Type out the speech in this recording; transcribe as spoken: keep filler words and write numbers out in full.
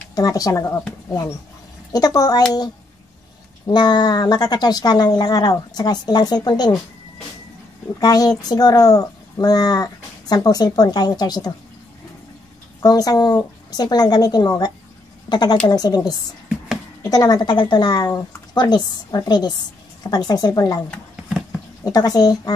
Automatic siya mag-off. Ayan. Ito po ay na makaka-charge ka ng ilang araw, saka ilang cellphone din. Kahit siguro mga sampung cellphone kayang charge ito. Kung isang cellphone lang gamitin mo, tatagal to ng seven days. Ito naman tatagal to ng four days or three days kapag isang cellphone lang. Ito kasi, uh,